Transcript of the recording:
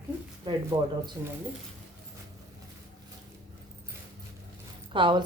Red border వచ్చిందండి. కావాల్సిన.